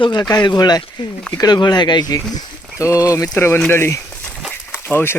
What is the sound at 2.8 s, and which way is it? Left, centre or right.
Speech, left.